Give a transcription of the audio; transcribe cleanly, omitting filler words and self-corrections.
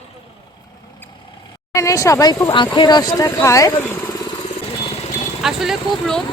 এখানে সবাই খুব আখের রসটা খায়। আসলে খুব রোদ।